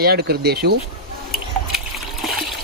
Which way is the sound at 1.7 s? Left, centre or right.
Centre.